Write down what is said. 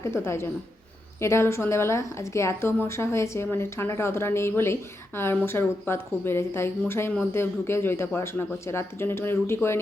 তো তাই জন্য। এটা হলো সন্ধ্যাবেলা। আজকে এত মশা হয়েছে, মানে ঠান্ডাটা অতটা নেই বলেই আর মশার উৎপাত খুব বেড়েছে, তাই মশারির মধ্যে ঢুকে জয়িতা পড়াশোনা করছে। রাতের জন্য একটুখানি রুটি করে।